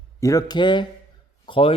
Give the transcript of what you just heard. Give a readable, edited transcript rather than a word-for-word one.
이렇게 거의.